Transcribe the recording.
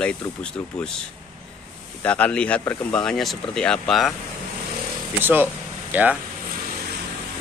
Mulai trubus-trubus. Kita akan lihat perkembangannya seperti apa besok ya.